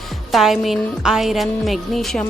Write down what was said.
Thiamine, iron, magnesium.